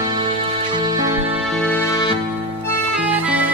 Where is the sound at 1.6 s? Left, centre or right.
Centre.